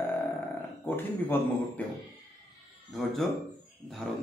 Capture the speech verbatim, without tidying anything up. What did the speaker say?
কঠিন বিপদ মুহূর্তেও ধৈর্য ধারণ।